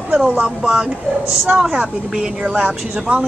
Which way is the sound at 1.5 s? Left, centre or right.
Centre.